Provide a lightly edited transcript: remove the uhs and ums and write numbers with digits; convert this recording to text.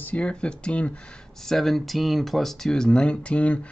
Here, 15, 17 plus 2 is 19.